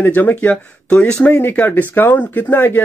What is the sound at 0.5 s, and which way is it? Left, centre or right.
Speech, centre.